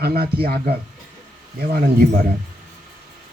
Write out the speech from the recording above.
આનાથી આગળ દેવાનંદજી મહારાજ.